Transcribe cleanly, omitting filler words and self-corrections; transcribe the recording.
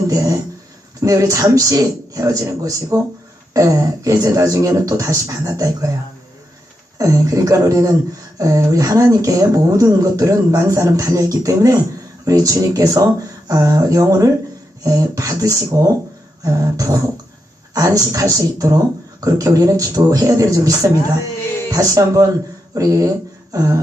근데 우리 잠시 헤어지는 것이고, 예, 이제 나중에는 또 다시 만났다 이거예요. 예, 그러니까 우리는 우리 하나님께 모든 것들은 만사는 달려있기 때문에 우리 주님께서 영혼을 받으시고 푹 안식할 수 있도록 그렇게 우리는 기도해야 되는 줄 믿습니다. 다시 한번 우리.